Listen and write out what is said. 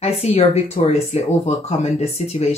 I see you're victoriously overcoming the situation.